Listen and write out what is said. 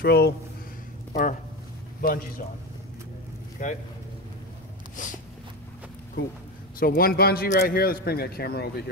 Throw our bungees on. Okay. Cool. So one bungee right here. Let's bring that camera over here.